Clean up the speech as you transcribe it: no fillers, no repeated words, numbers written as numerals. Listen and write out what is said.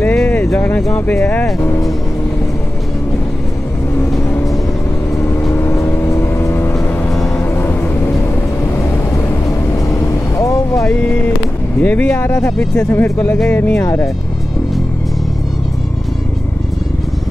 ले जाना कहाँ पे है? ओ भाई ये भी आ रहा था पीछे से, मेरे को लगा ये नहीं आ रहा है।